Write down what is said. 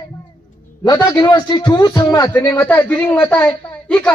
ལ་དྭགས་ཡུ་ནི་ཝར་སི་ཊི་ཕྲུ་གུ་ཚང་མ་ཏེ་ནེ་ང་ཏང་དེ་རིང་ང་ཏང་ཨི་ཀ་